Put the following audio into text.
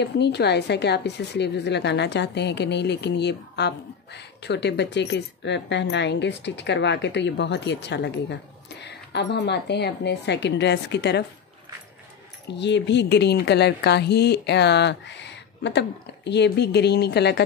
अपनी चॉइस है कि आप इसे स्लीव्स लगाना चाहते हैं कि नहीं, लेकिन ये आप छोटे बच्चे के पहनाएंगे स्टिच करवा के तो ये बहुत ही अच्छा लगेगा। अब हम आते हैं अपने सेकंड ड्रेस की तरफ। ये भी ग्रीन कलर का ही, मतलब ये भी ग्रीन ही कलर का।